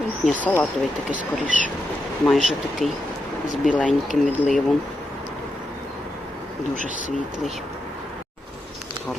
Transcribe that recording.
Ні, салатовий такий скоріш. Майже такий з біленьким відливом. Дуже світлий. Гарний.